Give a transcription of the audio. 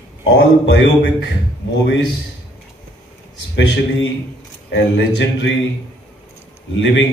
All biopic movies, specially a legendary living.